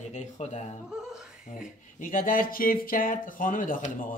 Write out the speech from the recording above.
خودم. آره. اینقدر کیف کرد خانم داخل مغازه.